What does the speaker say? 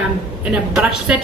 In a brush set.